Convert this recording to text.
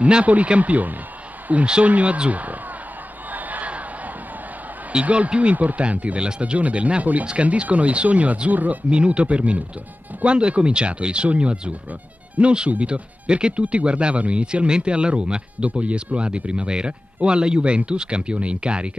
Napoli campione, un sogno azzurro. I gol più importanti della stagione del Napoli scandiscono il sogno azzurro minuto per minuto. Quando è cominciato il sogno azzurro? Non subito, perché tutti guardavano inizialmente alla Roma, dopo gli exploit di primavera, o alla Juventus, campione in carica,